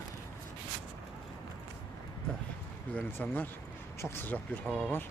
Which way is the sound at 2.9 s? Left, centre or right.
Left.